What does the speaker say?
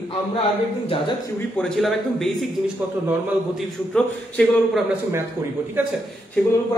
আমরা আগের দিন যা যা থিওরি পড়েছিলাম, একদম বেসিক জিনিসপত্র, নর্মাল গতির সূত্র, সেগুলোর উপর আমরা ম্যাথ করিব, ঠিক আছে? সেগুলোর উপর।